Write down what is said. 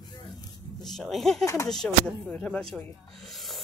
Just showing. I'm just showing the food. I'm not showing you.